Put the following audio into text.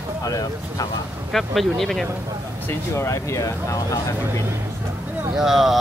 เอาเลยครับถามว่า ก็มาอยู่นี่เป็นไงบ้าง Since you arrived here, how have you been? Yeah.